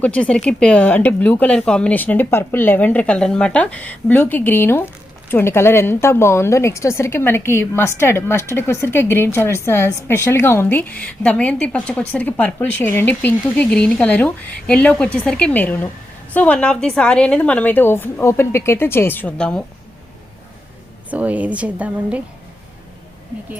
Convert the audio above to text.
వచ్చేసరికి అంటే blue colour combination అండి, purple lavender colour అనమాట. బ్లూకి గ్రీను. చూడండి కలర్ ఎంత బాగుందో. నెక్స్ట్ వచ్చేసరికి మనకి మస్టర్డ్కి వచ్చేసరికి గ్రీన్ చాలా స్పెషల్గా ఉంది. దమయంతి పచ్చకి వచ్చేసరికి పర్పుల్ షేడ్ అండి. పింక్కి గ్రీన్ కలరు, ఎల్లోకి వచ్చేసరికి maroon. So one of the saree అనేది మనమైతే ఓపెన్ పిక్ అయితే చేసి చూద్దాము. సో ఏది చేద్దామండి? మీకు.